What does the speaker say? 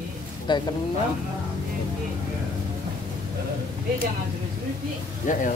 Kayak kenal. Dia jangan serius-serius, Ki. Ya.